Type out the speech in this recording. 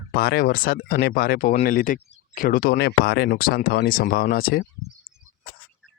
ભારે વરસાદ અને ભારે પવનને લીધે ખેડૂતોને ભારે નુકસાન થવાની સંભાવના છે.